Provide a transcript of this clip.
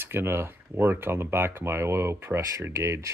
It's gonna work on the back of my oil pressure gauge.